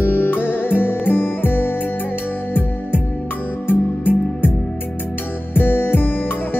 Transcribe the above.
(no speech)